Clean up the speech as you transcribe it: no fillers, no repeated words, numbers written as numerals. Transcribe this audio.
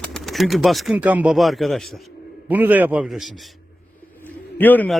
Çünkü baskın kan baba arkadaşlar. Bunu da yapabilirsiniz. Diyorum ya.